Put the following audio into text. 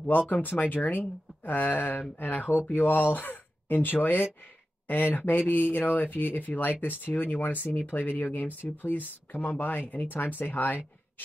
Welcome to my journey, and I hope you all enjoy it. And maybe, you know, if you like this too and you want to see me play video games too, please come on by anytime, say hi.